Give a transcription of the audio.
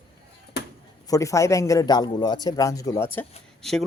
45 অ্যাঙ্গেলের ডালগুলো আছে, ব্রাঞ্চগুলো আছে, সেগুলো।